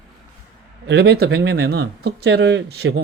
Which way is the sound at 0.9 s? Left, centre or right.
Right.